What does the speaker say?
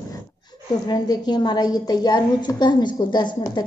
तो फ्रेंड देखिए हमारा ये तैयार हो चुका है। हम इसको 10 मिनट तक।